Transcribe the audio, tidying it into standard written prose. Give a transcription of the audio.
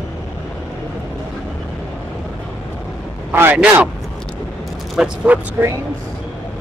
All right, now let's flip screens.